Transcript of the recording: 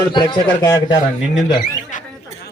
ಪ್ರೇಕ್ಷಕರ ಕಾಯಕತ್ತಾರ ನಿನ್ನಿಂದ.